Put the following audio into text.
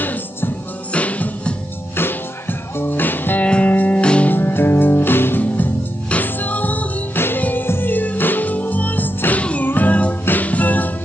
To myself. It's only me who wants to wrap.